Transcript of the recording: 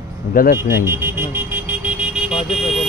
गलत नहीं है।